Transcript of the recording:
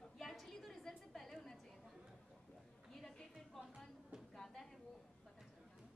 ये एक्चुअली तो रिजल्ट से पहले होना चाहिए था। ये रखे फिर कौन कौन गाता है वो पता चलता।